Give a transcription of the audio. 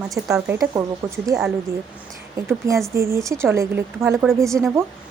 মাছের তরকারিটা করব, কচু দিয়ে আলু দিয়ে। একটু পেঁয়াজ দিয়ে দিয়েছি, চলো এগুলো একটু ভালো করে ভেজে নেব।